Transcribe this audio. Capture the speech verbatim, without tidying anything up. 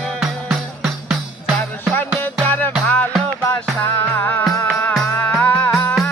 যার সনে যার ভালোবাসা।